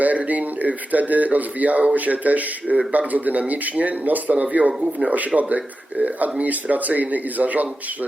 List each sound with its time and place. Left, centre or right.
0.0 s speech: right